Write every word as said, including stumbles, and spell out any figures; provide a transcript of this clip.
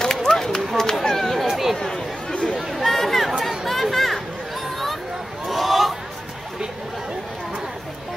มองตรงนี้เลยสิ